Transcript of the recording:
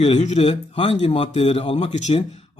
Göre hücre hangi maddeleri almak için